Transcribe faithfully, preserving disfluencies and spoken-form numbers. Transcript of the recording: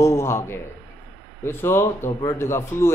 하게. 그렇죠? The bird가 flew.